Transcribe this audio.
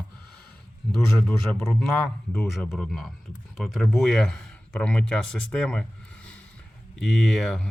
Дуже-дуже брудна, дуже брудна. Тут потребує промиття системи. І